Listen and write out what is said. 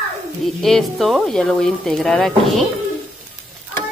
Y esto ya lo voy a integrar aquí.